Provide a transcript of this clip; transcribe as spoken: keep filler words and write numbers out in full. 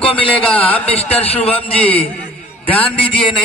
को मिलेगा मिस्टर शुभम जी, ध्यान दीजिए। नहीं।